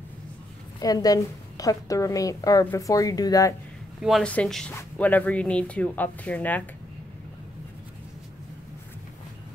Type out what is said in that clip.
And then tuck the remain, or before you do that, you want to cinch whatever you need to up to your neck.